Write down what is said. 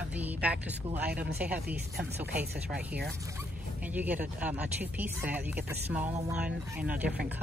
The back to school items, they have these pencil cases right here. And you get a two-piece set. You get the smaller one in a different color.